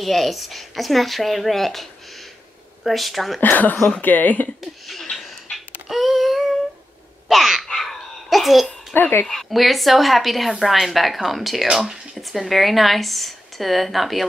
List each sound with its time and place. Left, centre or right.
0.0 s speech: centre
3.3 s speech: left
4.6 s chuckle: centre
5.9 s a sound: centre
7.2 s dog: centre
7.6 s babbling: centre
8.9 s speech: left
9.3 s speech: centre